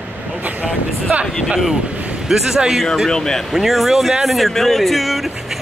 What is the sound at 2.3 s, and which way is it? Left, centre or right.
Speech, centre.